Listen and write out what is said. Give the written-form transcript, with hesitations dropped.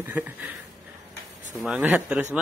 Semangat terus.